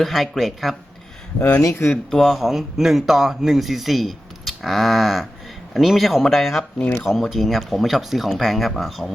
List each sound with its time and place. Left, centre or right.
0.0 s speech: centre
1.7 s speech: left
2.0 s speech: centre